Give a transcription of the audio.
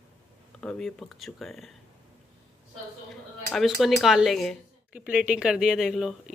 अब ये पक चुका है, अब इसको निकाल लेंगे। इसकी प्लेटिंग कर दी है, देख लो।